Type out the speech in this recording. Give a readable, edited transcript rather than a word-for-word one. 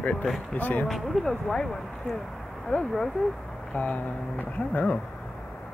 Right there. You see them? Wow. Look at those white ones too. Are those roses? I don't know.